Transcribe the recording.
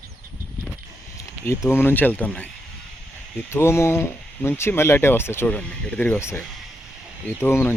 ఈ తూము నుంచి వెళ్తున్నాయి. ఈ తూము నుంచి మళ్ళీ అటే వస్తాయి చూడండి, ఇటు తిరిగి వస్తాయి ఈ తూము నుంచి.